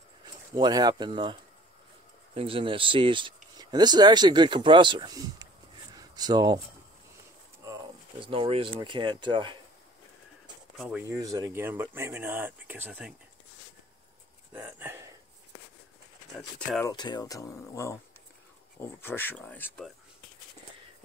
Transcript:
What happened? The things in there seized. And this is actually a good compressor. So there's no reason we can't probably use it again, but maybe not, because I think that that's a tattletale telling it, well, overpressurized. But